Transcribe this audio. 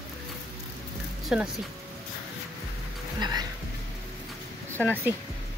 Son así. A ver. Son así.